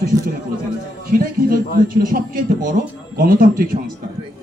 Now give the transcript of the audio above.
সূচনা করেছিলেন। সেটাই ছিল সবচেয়ে বড় গণতান্ত্রিক সংস্কার।